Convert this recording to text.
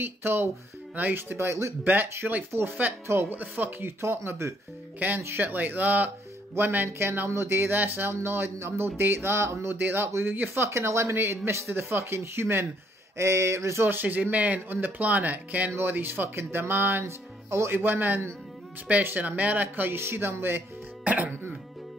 Tall. And I used to be like, look, bitch, you're like 4 foot tall. What the fuck are you talking about? Ken, shit like that. Women, Ken, I'm no date this, I'm no date that, I'm no date that. Well, you fucking eliminated most of the fucking human resources of men on the planet, Ken, with all these fucking demands. A lot of women, especially in America, you see them with